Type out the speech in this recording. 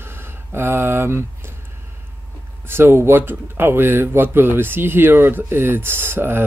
So what will we see here? It's